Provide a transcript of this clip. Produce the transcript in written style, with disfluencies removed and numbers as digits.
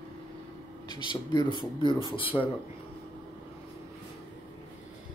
Just a beautiful, beautiful setup.